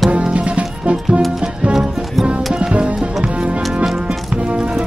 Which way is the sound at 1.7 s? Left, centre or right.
Centre.